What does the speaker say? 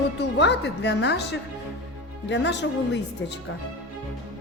Готувати для нашого листячка.